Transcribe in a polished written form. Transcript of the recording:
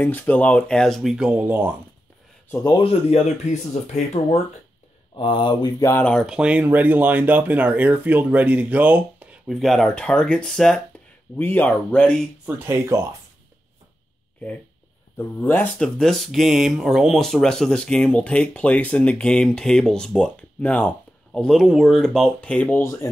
Things fill out as we go along. So those are the other pieces of paperwork. We've got our plane ready lined up in our airfield ready to go. We've got our target set. We are ready for takeoff. Okay. The rest of this game, or almost the rest of this game, will take place in the game tables book. Now, a little word about tables.